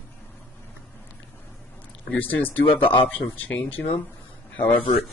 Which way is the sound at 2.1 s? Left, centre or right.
Left.